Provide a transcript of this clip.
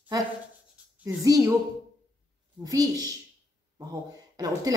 ها، ب zero، مفيش. ما هو أنا قلت لك.